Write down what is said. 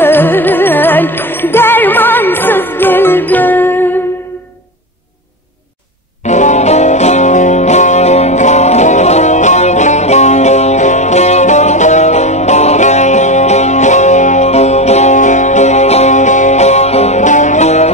Dermansız bülbül.